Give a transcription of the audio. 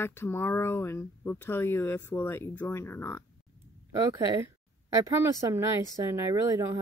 Back tomorrow and we'll tell you if we'll let you join or not. Okay. I promise I'm nice and I really don't have.